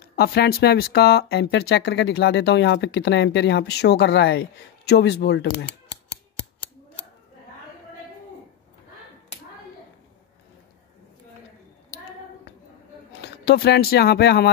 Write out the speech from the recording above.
अब फ्रेंड्स मैं अब इसका एम्पियर चेक करके दिखला देता हूँ यहाँ पे कितना एम्पियर यहाँ पे शो कर रहा है 24 वोल्ट में। तो फ्रेंड्स यहाँ पे हमारा।